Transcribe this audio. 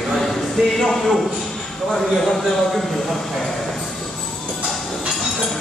Niin, no, juu. No varsinkin jos lähtee vaan 10.